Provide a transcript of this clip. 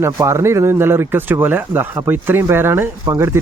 ഞാൻ പറഞ്ഞിരുന്നു ഇന്നലെ റിക്വസ്റ്റ് പോലെ. അപ്പോൾ ഇത്രയും പേരാണ് പങ്കെടുത്തിട്ടുള്ളത്.